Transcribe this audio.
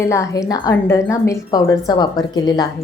आहे, ना अंड ना मिल्क पावडरचा वापर केलेला आहे.